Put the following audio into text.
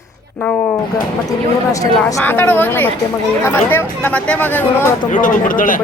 ನಾವು ಮತ್ತು ಇವನು ಅಷ್ಟೇ, ಲಾಸ್ಟ್ ನಮ್ಮ ಅತ್ತೆ ಮಗ. ನಮ್ಮ ಅತ್ತೆ ಮಗ. ಇವನು ಕೂಡ ತುಂಬ ಒಳ್ಳೆಯವನು, ತುಂಬ.